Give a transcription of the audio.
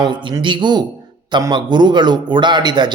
ಇಂದಿಗೂ ತಮ್ಮ ಗುರುಗಳು ಓಡಾಡಿದ.